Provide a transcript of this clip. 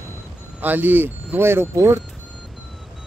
ali no aeroporto.